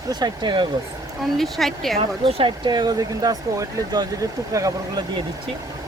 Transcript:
60 টাকা গজ। অনলি 60 টাকা গজ। মাত্র 60 টাকা গজে কিন্তু আজকে ওয়েটলেস জর্জেটের টুকরা কাপড়গুলো দিয়ে দিচ্ছি।